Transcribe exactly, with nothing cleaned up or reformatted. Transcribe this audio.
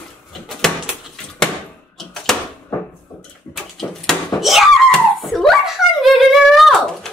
Yes! one hundred in a row!